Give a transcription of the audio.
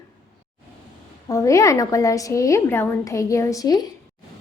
હવે આનો કલર છે એ બ્રાઉન થઈ ગયો છે.